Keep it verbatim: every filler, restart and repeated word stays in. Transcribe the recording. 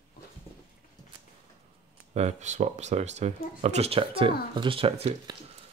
They're swaps, those two. I've just checked it. I've just checked it.